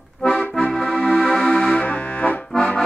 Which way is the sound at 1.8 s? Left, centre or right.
Left.